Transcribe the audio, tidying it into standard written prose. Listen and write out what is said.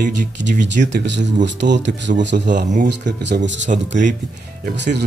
Meio de que dividido, tem pessoas que gostou, tem pessoas que gostou só da música, tem pessoas que gostou só do clipe. Eu gostei dos